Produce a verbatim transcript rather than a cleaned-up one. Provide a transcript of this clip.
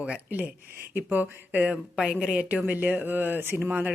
പോകാൻ, ഇല്ലേ? ഇപ്പോൾ ഭയങ്കര ഏറ്റവും വലിയ സിനിമാ.